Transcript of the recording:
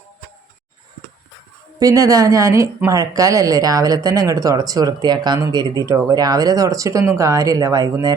പിന്നെ ഇതാ ഞാൻ മഴക്കാലമല്ലേ, രാവിലെ തന്നെ അങ്ങോട്ട് തുടച്ച് വൃത്തിയാക്കാമെന്നും കരുതിയിട്ടോ. രാവിലെ തുടച്ചിട്ടൊന്നും കാര്യമില്ല, വൈകുന്നേരം.